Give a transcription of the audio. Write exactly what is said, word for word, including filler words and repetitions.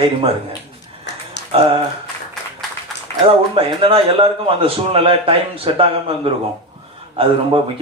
தைரியமாக இருங்க. ஆஹ் அதான் உண்மை. என்னன்னா எல்லாருக்கும் அந்த சூழ்நிலை, டைம் செட் ஆகாமல் இருந்திருக்கும். அது ரொம்ப முக்கியம்.